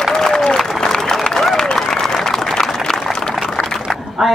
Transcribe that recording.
I